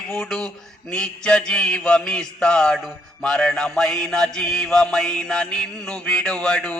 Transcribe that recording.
దేవుడు నిత్య జీవమిస్తాడు, మరణమైన జీవమైన నిన్ను విడువడు.